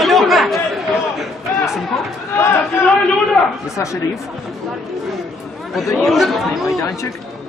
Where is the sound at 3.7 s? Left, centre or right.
Left.